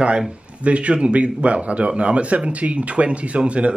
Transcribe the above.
Time. They shouldn't be, well, I don't know. I'm at 1720 something at the